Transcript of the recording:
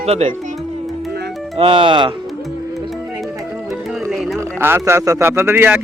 আপনাদের? আচ্ছা আচ্ছা আচ্ছা, আপনাদের ইয়া।